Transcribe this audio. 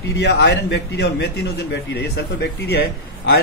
Bacteria, iron bacteria और मेथेनोजन bacteria. ये sulphur bacteria है, आयरन।